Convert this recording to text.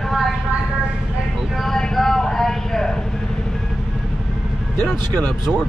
They're not just going to absorb